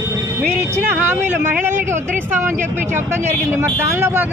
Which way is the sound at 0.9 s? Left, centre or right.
Right.